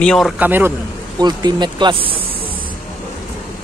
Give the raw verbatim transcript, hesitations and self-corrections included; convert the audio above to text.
Mior Cameroon Ultimate Class.